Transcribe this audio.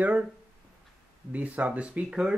These are the speakers.